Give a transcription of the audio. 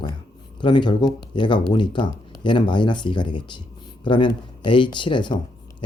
거야. 그러면 결국 얘가 5니까 얘는 마이너스 2가 되겠지. 그러면 A7에서